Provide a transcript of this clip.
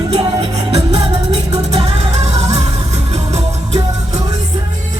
넌 나만 믿고 따라와.